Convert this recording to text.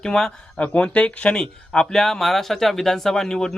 किंवा कोणत्याही क्षणी आपल्या महाराष्ट्राच्या विधानसभा निवडणूक.